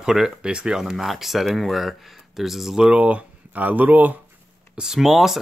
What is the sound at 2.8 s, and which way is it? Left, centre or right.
Speech, right.